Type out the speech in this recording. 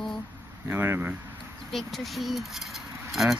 Yeah, whatever. Speak to she.